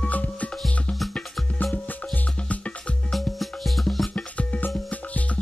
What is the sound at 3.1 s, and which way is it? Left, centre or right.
Music, centre.